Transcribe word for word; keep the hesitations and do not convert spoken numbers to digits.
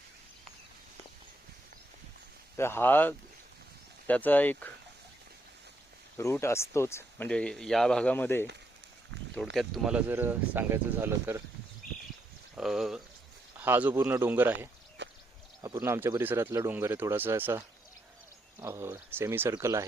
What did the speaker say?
तर हा त्याचा एक रूट असतोच. म्हणजे या भागामध्ये थोडक्यात तुम्हाला जर सांगायचं झालं तर हा जो पूर्ण डोंगर आहे हा पूर्ण आमच्या परिसरातला डोंगर आहे, थोडासा असा सेमी सर्कल आहे.